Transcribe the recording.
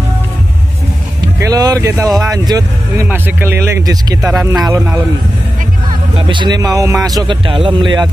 Oke lur, kita lanjut. Ini masih keliling di sekitaran alun-alun. Habis ini mau masuk ke dalam lihat.